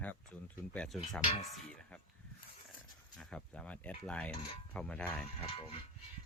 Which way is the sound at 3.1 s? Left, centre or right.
Centre.